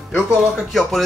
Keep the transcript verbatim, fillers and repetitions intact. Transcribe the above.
Eu coloco aqui, ó, por